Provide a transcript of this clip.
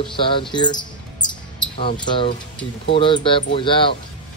Sides here. So you can pull those bad boys out.